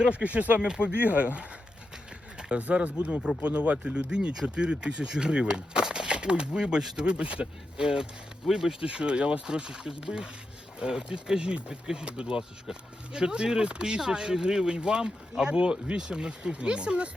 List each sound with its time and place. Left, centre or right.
0.1 s speech: right
0.4 s speech: right
2.6 s speech: right
3.4 s speech: right
7.8 s speech: right
8.8 s speech: right; by 14.8 s centre
14.8 s speech: right